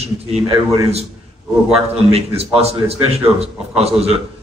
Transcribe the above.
Team, everybody who's worked on making this possible, especially, of course, also